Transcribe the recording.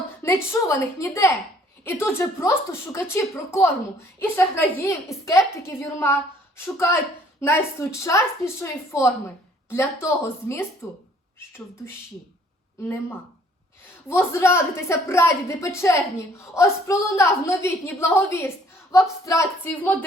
Нечуваних ніде. І тут же просто шукачі прокорму, і шахраїв, і скептиків юрма шукають найсучаснішої форми для того змісту, що в душі нема. Возрадуйтеся, прадіди печерні, ось пролунав новітній благовіст в абстракції, в